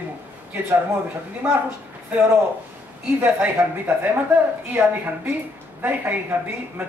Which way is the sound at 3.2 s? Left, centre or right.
Right.